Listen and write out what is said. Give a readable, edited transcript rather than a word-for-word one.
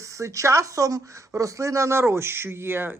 З часом рослина нарощує.